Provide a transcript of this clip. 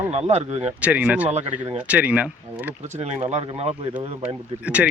நல்லா இருக்குதுங்க. சரிங்கண்ணா. நல்லா கிடைக்குதுங்க. சரிங்கண்ணா. அது ஒன்றும் பிரச்சனை இல்லைங்க. நல்லா இருக்கிறனால இப்போ இதை பயன்படுத்திட்டு.